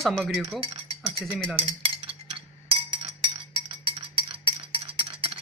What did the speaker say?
सामग्रियों को अच्छे से मिला लें।